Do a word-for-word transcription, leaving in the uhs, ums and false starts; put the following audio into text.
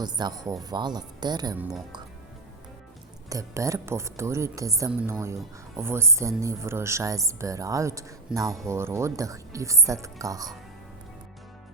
Заховала в теремок. Тепер повторюйте за мною. Восени врожай збирають на городах і в садках.